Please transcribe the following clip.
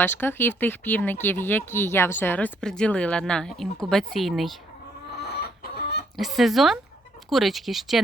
І в тих півників, які я вже розподілила на інкубаційний сезон, курочки ще